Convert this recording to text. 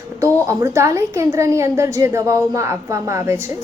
તો અમૃતાલય કેન્દ્રની અંદર જે દવાઓમાં આપવામાં આવે છે.